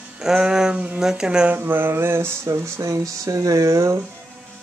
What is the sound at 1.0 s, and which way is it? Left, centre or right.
Speech, centre.